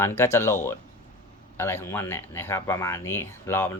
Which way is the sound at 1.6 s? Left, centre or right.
Centre.